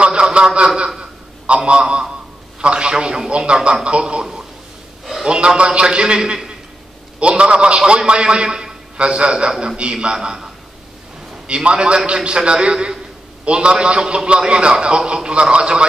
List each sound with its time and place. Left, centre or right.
0.0 s a sound: right
0.7 s a man's voice: centre
5.2 s a man's voice: centre
11.4 s a man's voice: right